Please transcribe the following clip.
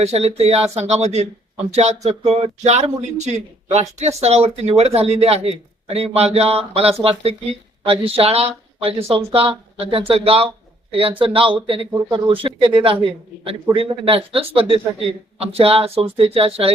शाळेत या संघामधील आमच्या चक्क चार मुलींची राष्ट्रीय स्तरावरती निवड झालेली आहे. आणि मला असं वाटतं की माझी शाळा, माझी संस्था आणि त्यांचं गाव यांचं नाव त्यांनी खरोखर रोशन केलेलं आहे. आणि पुढील नॅशनल स्पर्धेसाठी आमच्या संस्थेच्या शाळे.